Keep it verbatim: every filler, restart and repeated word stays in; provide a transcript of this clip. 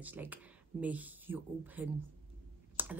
Like, may he open.